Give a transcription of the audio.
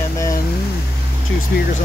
And then two speakers.